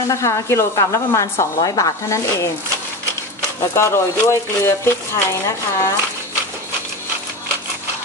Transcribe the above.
นะคะ กิโลกรัมละประมาณ 200 บาทเท่านั้นเอง แล้วก็โรยด้วยเกลือพริกไทยนะคะ